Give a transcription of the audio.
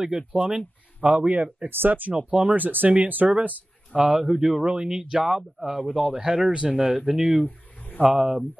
Good plumbing. We have exceptional plumbers at Symbiant Service who do a really neat job with all the headers and the new